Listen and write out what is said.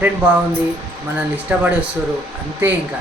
బాగుంది, మనల్ని ఇష్టపడి వస్తారు, అంతే ఇంకా.